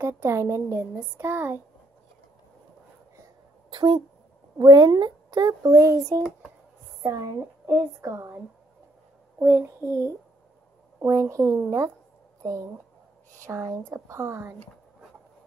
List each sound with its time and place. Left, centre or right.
0.0 s speech: right
3.7 s a woman's voice: right
4.6 s speech: right
5.5 s a child's voice: right
9.4 s speech: right
13.4 s speech: right